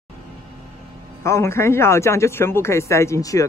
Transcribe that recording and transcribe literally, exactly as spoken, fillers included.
好，我们看一下，这样就全部可以塞进去了。